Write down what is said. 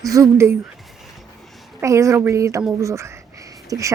Зуб даю. А я зроблю їй там обзор. Тільки.